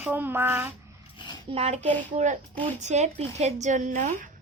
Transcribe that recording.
মা নারকেল কুড়ছে পিঠের জন্য।